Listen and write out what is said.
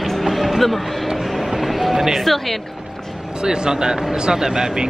The mall. Still handcuffed. It's not that bad being.